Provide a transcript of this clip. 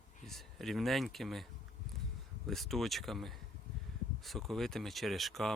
Із рівненькими листочками, соковитими черешками.